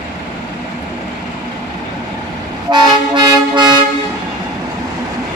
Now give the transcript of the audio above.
(no speech)